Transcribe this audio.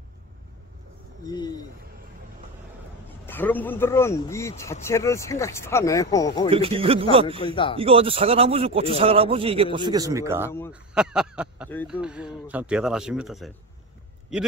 이 다른 분들은 이 자체를 생각지도 않아요. 그렇게 이거 누가 이거 완전 사과나무지, 고추 사과나무지 이게 고추겠습니까? 저희도 참 대단하십니다. 저희.